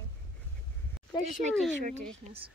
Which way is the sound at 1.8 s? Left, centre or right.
Right.